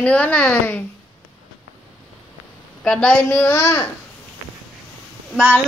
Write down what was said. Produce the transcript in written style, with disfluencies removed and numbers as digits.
Nữa này. Cả đây nữa. Bán.